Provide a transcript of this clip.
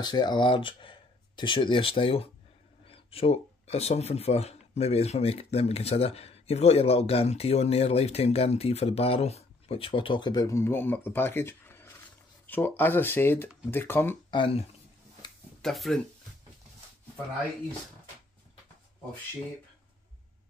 Set a large to suit their style. So it's something for maybe it's for them to consider. You've got your little guarantee on there, lifetime guarantee for the barrel, which we'll talk about when we open up the package. So as I said, they come in different varieties of shape.